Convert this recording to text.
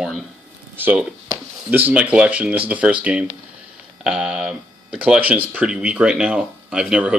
So this is my collection. This is the first game. The collection is pretty weak right now. I've never hooked